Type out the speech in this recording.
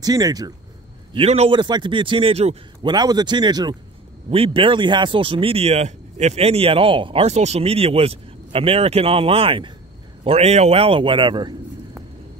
Teenager. You don't know what it's like to be a teenager. When I was a teenager, we barely had social media, if any at all. Our social media was American Online or AOL or whatever.